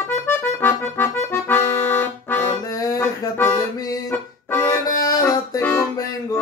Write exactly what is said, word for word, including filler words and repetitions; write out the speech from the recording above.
Aléjate de mí, que nada te convengo.